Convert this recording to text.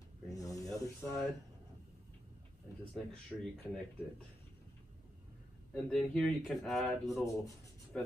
Bring it on the other side and just make sure you connect it. And then here you can add little feather.